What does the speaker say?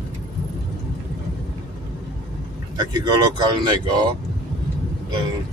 Takiego lokalnego.